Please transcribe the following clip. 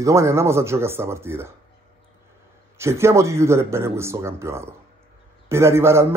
Domani andiamo a giocare sta partita. Cerchiamo di chiudere bene questo campionato per arrivare al